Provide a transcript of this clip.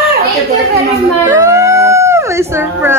Thank you very much. Ah, may surprise.